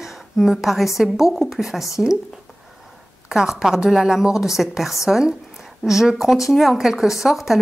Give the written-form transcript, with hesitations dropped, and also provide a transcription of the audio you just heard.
Me paraissait beaucoup plus facile, car par-delà la mort de cette personne, je continuais en quelque sorte à